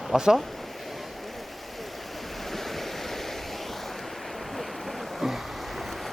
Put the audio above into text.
왔어?